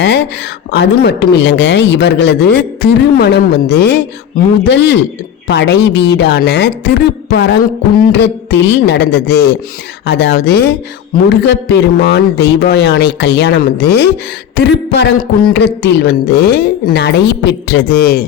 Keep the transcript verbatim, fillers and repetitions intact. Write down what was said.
அது மட்டும் இல்லைங்க, இவர்களது திருமணம் வந்து முதல் படை வீடான திருப்பரங்குன்றத்தில் நடந்தது. அதாவது முருகப்பெருமான் தெய்வயானை கல்யாணம் வந்து திருப்பரங்குன்றத்தில் வந்து நடைபெற்றது.